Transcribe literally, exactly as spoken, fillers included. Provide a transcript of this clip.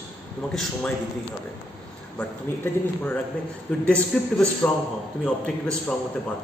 তোমাকে সময় দিতেই হবে। বাট তুমি এটা জিনিস মনে রাখবে, তুমি ডেসক্রিপটিভে স্ট্রং হও, তুমি অবজেক্টিভে স্ট্রং হতে বাধ্য।